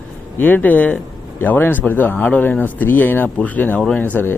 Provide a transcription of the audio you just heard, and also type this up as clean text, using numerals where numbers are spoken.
ఏంటంటే ఎవరైనా ప్రతి ఆడవాళ్ళైనా, స్త్రీ అయినా, పురుషుడైనా, ఎవరైనా సరే.